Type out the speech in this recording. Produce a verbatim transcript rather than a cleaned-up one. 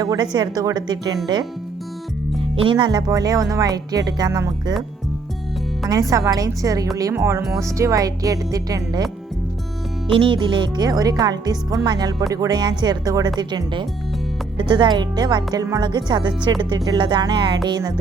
കൂടെ ചേർത്ത് കൊടുത്തിട്ടുണ്ട്. ഇനി നല്ലപോലെ ഒന്ന് വഴറ്റിയെടുക്കാം നമുക്ക്. അങ്ങനെ സവാളയും ചെറിയുള്ളിയും ഓൾമോസ്റ്റ് വഴറ്റിയെടുത്തിട്ടുണ്ട്. ഇനി ഇതിലേക്ക് ഒരു കാൽ ടീസ്പൂൺ മഞ്ഞൾപ്പൊടി കൂടെ ഞാൻ ചേർത്ത് കൊടുത്തിട്ടുണ്ട്. അടുത്തതായിട്ട് വറ്റൽമുളക് ചതച്ചെടുത്തിട്ടുള്ളതാണ് ആഡ് ചെയ്യുന്നത്.